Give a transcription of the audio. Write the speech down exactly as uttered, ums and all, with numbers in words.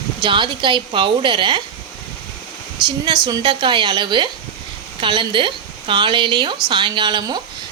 ஜாதிக்காய் பவுடரை சின்ன சுண்டைக்காய் அளவு கலந்து காலையிலையும் சாயங்காலமும்.